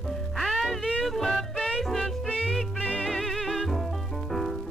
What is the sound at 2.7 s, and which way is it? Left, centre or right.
Music, left.